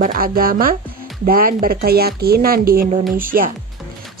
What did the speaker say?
Beragama dan berkeyakinan di Indonesia.